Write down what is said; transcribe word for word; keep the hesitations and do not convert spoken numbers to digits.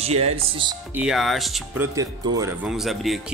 De hélices e a haste protetora. Vamos abrir aqui.